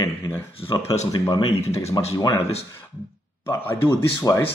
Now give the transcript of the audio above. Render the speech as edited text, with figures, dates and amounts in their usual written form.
You know, it's not a personal thing by me. You can take as much as you want out of this. But I do it this way.